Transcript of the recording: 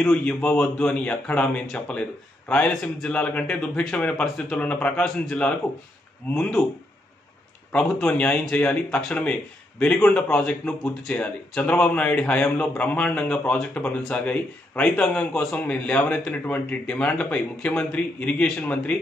ఇవ్వవద్దు అని ఎక్కడా మేము చెప్పలేదు. రాయలసీమ జిల్లాల కంటే దుర్భిక్షమైన పరిస్థితులు ఉన్న ప్రకాశం జిల్లాలకు ముందు ప్రభుత్వం న్యాయం చేయాలి. తక్షణమే వెలిగొండ ప్రాజెక్టును పూర్తి చేయాలి. చంద్రబాబు నాయుడు హయాంలో బ్రహ్మాండంగా ప్రాజెక్టు పనులు సాగాయి. రైతాంగం కోసం మేము లేవనెత్తినటువంటి డిమాండ్లపై ముఖ్యమంత్రి, ఇరిగేషన్ మంత్రి